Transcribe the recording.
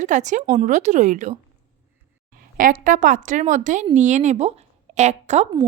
কাছে অনুরোধ রইল। একটা পাত্রের মধ্যে নিয়ে নেব 1 কাপ।